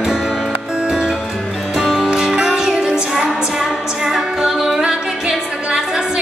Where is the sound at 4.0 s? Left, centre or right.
Centre.